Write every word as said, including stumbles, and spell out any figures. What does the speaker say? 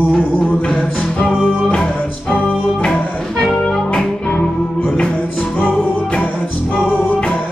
Let's go, let's go, let's let's go, let's go.